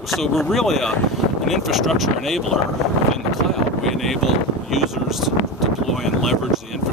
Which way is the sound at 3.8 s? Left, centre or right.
Centre.